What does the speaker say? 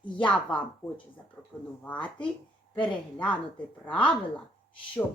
Я вам хочу запропонувати переглянути правила, щоб